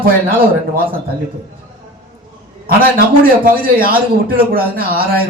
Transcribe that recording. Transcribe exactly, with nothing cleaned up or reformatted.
புயல்னால ஒரு ரெண்டு மாதம் தள்ளி போயிடுச்சு. ஆனால் நம்முடைய பகுதியை யாருக்கும் விட்டுடக்கூடாதுன்னு ஆறாயிரம்.